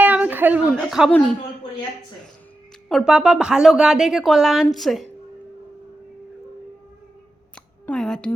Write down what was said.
আমি খেলবো না, খাবো নি। ওর পাপা ভালো গা দেখে কলা আনছে। এবার তুমি।